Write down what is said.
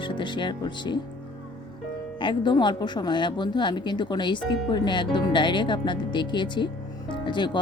সাথে শেয়ার করছি একদম অল্প সময়। বন্ধু, আমি কিন্তু কোনো স্কিপ করিনি, একদম ডাইরেক্ট আপনাদের দেখিয়েছি যে।